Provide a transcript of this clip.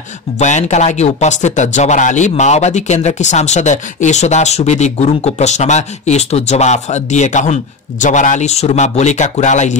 बयानका लागि उपस्थित जबराले माओवादी केन्द्रकी सांसद यशोदा सुवेदी गुरुङको प्रश्नमा यस्तो जवाफ दिएका हुन्। जबराले सुरुमा बोलेका कुरालाई।